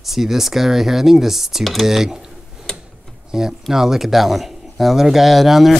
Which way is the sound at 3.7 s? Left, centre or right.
Centre.